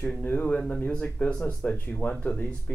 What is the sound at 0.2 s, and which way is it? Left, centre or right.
Speech, left.